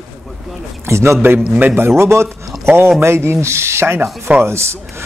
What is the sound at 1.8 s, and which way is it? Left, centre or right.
A man's voice, right.